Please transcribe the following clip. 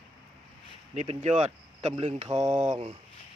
นี่เป็นยอดตำลึงทอง